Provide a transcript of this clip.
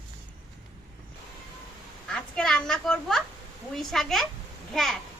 আজকে রান্না করব পুঁই শাকের ঘ্যাট।